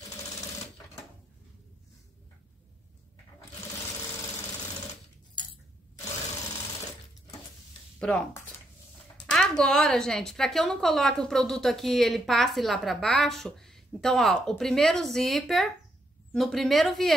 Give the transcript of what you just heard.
Pronto. Agora, gente, pra que eu não coloque o produto aqui e ele passe lá pra baixo, então, ó, o primeiro zíper no primeiro viés.